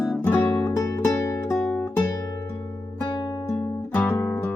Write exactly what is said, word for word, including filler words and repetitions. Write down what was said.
(no speech)